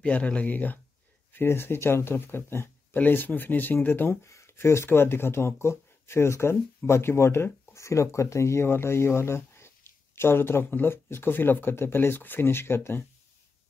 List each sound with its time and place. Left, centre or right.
0.0 s speech: centre
1.3 s speech: left
3.0 s speech: left
4.1 s speech: left